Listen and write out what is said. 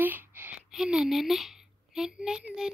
Ne, ne, ne, ne, ne, ne, ne.